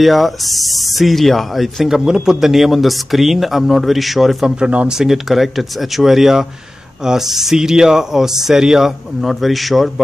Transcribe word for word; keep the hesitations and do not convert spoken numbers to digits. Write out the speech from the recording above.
Cerea. I think I'm going to put the name on the screen. I'm not very sure if I'm pronouncing it correct. It's Echeveria uh, Cerea or Cerea. I'm not very sure, but